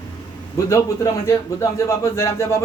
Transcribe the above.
बुद्ध पुत्र म्हणजे बुद्ध आमचे बापच झाले, आमच्या बाप.